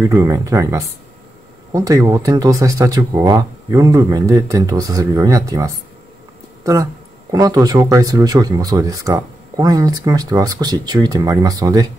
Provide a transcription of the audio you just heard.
ルーメンとなります。本体を点灯させた直後は4ルーメンで点灯させるようになっています。ただ、この後紹介する商品もそうですが、この辺につきましては少し注意点もありますので、